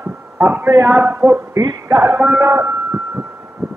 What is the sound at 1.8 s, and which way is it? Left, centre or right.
Music, right.